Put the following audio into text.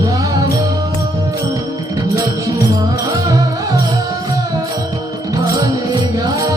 घ्यावं लक्ष्मण म्हणे.